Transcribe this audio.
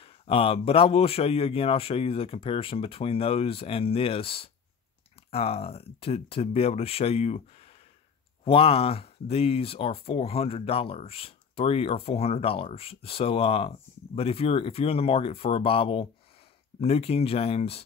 But I will show you again, I'll show you the comparison between those and this to be able to show you why these are $400, $300 or $400. So, but if you're in the market for a Bible, New King James,